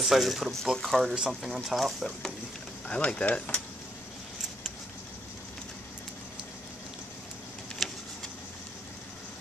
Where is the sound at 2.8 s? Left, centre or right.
Centre.